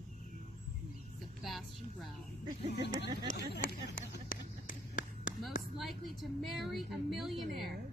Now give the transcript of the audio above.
Sebastian Brown. Most likely to marry a millionaire.